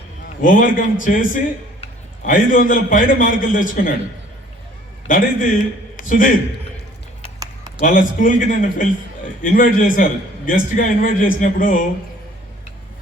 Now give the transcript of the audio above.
Overcome చేసి 500 పైన మార్కులు తెచ్చుకున్నాడు. That is the Sudheer. వాళ్ళ స్కూల్కి నన్ను ఇన్వైట్ చేశారు. గెస్ట్గా ఇన్వైట్ చేసినప్పుడు.